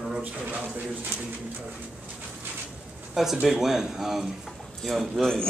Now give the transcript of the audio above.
A row, just talk about how big it is to beat Kentucky. That's a big win. Really.